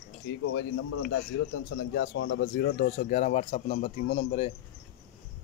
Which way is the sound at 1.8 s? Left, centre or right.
Left.